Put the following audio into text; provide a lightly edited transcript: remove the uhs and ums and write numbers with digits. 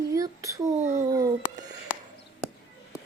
YouTube.